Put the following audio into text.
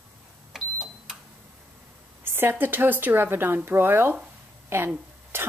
Set the toaster oven on broil and